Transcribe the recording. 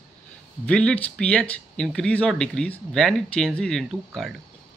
Will its pH increase or decrease when it changes into curd?